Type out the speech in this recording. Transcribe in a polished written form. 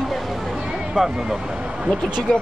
Bardzo dobre. No to ci.